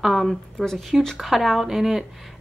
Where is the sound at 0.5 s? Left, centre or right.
Centre.